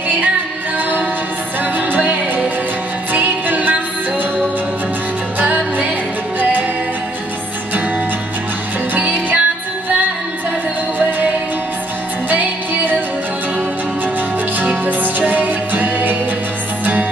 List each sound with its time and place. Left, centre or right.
1.6 s music: right
5.4 s music: right
9.3 s music: right
12.3 s music: right
14.6 s music: right